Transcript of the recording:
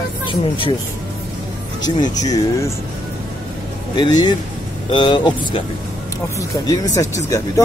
2200. 2200 eləyir 30 qəpik. 30 qəpik. 28 qəpik.